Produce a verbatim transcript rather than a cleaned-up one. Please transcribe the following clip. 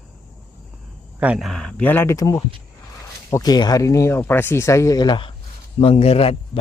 Kan? Ha, biarlah dia tumbuh. Okey, hari ni operasi saya ialah mengerat.